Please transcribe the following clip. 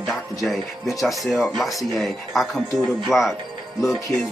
Dr. J. Bitch, I sell Lassier. I come through the block. Little kids.